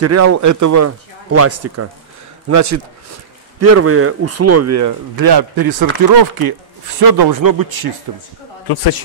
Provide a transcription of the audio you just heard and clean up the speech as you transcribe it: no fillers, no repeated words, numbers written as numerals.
Материал этого пластика. Значит, первые условия для пересортировки – все должно быть чистым. Тут все.